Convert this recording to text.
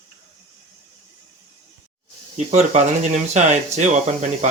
இப்போ ஒரு 15 நிமிஷம் ஆயிடுச்சு. ஓப்பன் பண்ணி.